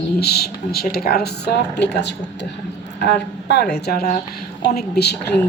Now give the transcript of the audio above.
জিনিস, মানে সেটাকে আরও সফটলি কাজ করতে হয়। আর পারে যারা অনেক বেশি ক্রিম।